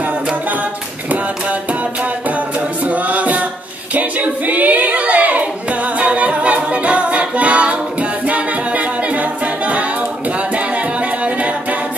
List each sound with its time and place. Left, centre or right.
1.1 s music: right
2.2 s a capella: right
3.9 s child singing: right
10.5 s music: right